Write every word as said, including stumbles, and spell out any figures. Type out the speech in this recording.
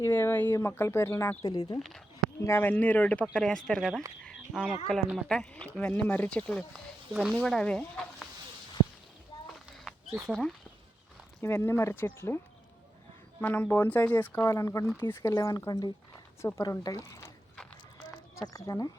ఇవేవో ఈ మొక్కల పేర్లు నాకు తెలియదు. ఇంకా అవన్నీ రోడ్డు పక్కన వేస్తారు కదా ఆ మొక్కలు అన్నమాట. ఇవన్నీ మర్రి చెట్లు, ఇవన్నీ కూడా అవే. చూసారా, ఇవన్నీ మర్రి చెట్లు. మనం బోన్సాయి చేసుకోవాలనుకుంటే తీసుకెళ్ళామనుకోండి సూపర్ ఉంటాయి చక్కగానే.